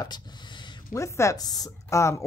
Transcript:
With that